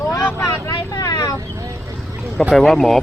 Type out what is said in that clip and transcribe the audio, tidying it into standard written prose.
ก็แปลว่าหมอ